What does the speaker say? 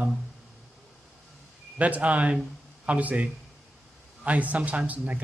That I'm, how to say, I sometimes neglect.